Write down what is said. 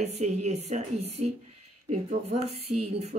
Essayer ça ici, et pour voir si une fois.